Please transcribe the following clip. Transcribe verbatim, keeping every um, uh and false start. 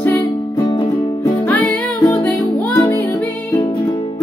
I am who they want me to be.